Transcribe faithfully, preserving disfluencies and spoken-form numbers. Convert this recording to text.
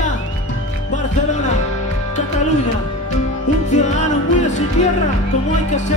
Barcelona, Cataluña, un ciudadano muy de su tierra, como hay que ser.